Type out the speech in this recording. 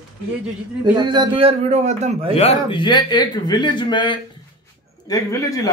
ये जो जितनी भी इसी के साथ तो यार वीडियो खत्म भाई। यार ये एक विलेज में, एक विलेज।